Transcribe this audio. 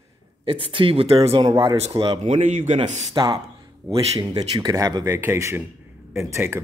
It's T with Arizona Writers Club. When are you going to stop wishing that you could have a vacation and take a